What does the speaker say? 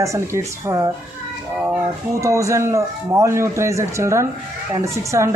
Ration kits for 2000 malnourished children and 600.